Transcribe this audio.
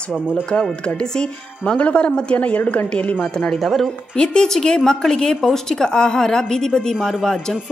ಮೂಲಕ ಉದ್ಘಾಟಿಸಿ ಮಂಗಳವಾರ ಮಧ್ಯಾಹ್ನ 2 ಗಂಟೆಯಲ್ಲಿ ಮಾತನಾಡಿದ ಅವರು, ಇತ್ತೀಚೆಗೆ ಮಕ್ಕಳಿಗೆ ಪೌಷ್ಟಿಕ ಆಹಾರ ಬೀದಿ ಬದಿ ಮಾರುವ ಜಂಕ್.